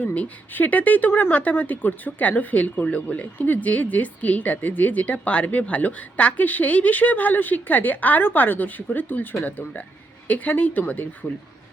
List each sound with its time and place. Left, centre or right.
0.0 s speech: left